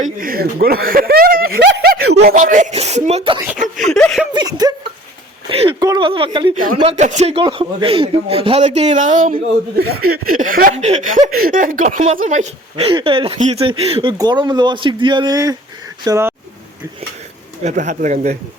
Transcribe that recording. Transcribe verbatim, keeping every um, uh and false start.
গরম। ও বাপরে, মা কালী, গরম আছে, মা কালী, মা কালী, সেই গরম। হ্যাঁ, দেখতে রাম, গরম আছে ভাই, এ লাগিয়েছে ওই গরম লোহা শিক দিয়া রে শালা। একটা হাতে লাগান দে।